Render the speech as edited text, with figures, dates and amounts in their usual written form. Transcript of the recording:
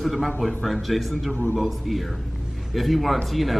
To my boyfriend Jason Derulo's ear if he wanted to,